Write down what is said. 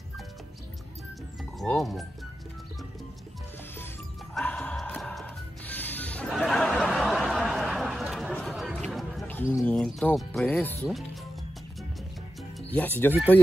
¿Cómo? 500 pesos. Ya, si yo sí estoy.